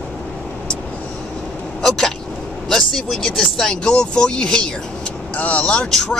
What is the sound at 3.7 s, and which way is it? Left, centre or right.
Speech, centre.